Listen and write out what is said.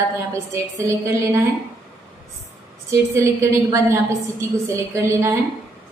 यहाँ पे state select कर लेना है। स्टेट सेलेक्ट करने के बाद यहाँ पे सिटी को सेलेक्ट कर लेना है।